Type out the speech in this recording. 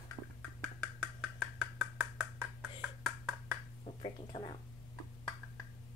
Won't freaking come out.